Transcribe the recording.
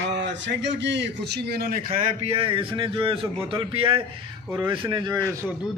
Cycle की खुशी में इन्होंने खाया पिया है। इसने जो है सो बोतल पिया है और इसने जो है सो दूध।